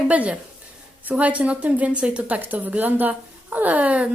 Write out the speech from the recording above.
Będzie. Słuchajcie, no tym więcej to tak to wygląda, ale.